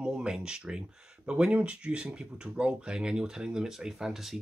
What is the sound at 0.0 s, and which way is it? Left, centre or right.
Speech, centre.